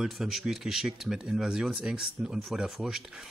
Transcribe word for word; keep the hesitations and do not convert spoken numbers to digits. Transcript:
Kultfilm spielt geschickt mit Invasionsängsten und vor der Furcht,